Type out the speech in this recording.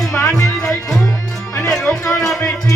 માની રાખ્યું અને રોકાણા.